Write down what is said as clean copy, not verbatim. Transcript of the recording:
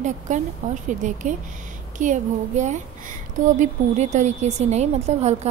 ढक्कन और फिर देखें कि अब हो गया है। तो अभी पूरे तरीके से नहीं, मतलब हल्का।